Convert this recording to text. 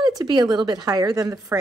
I want it to be a little bit higher than the frame.